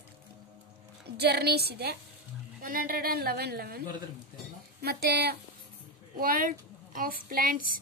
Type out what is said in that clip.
Journeys ಇದೆ, 111 11. ಮತ್ತು world of plants.